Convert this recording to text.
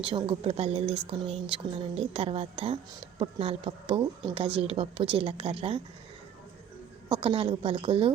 కొంచెం గుప్పుడు పల్లీలు తీసుకొని వేయించుకున్నానండి. తర్వాత పుట్నాల పప్పు, ఇంకా జీడిపప్పు, జీలకర్ర, ఒక 4 పలుకులు.